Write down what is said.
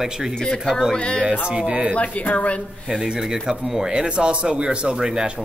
Make sure he gets a couple. Erwin? Yes, he did. Lucky Erwin. And he's going to get a couple more. And it's also, we are celebrating National